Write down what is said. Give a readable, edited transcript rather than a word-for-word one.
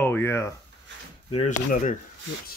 Oh yeah, there's another, whoops.